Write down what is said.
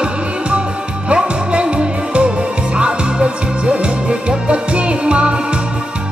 울고 동냥 울고 산전수전을 겪었지만.